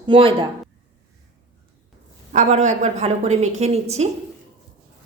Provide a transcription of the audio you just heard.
ময়দা। আবারও একবার ভালো করে মেখে নিচ্ছি।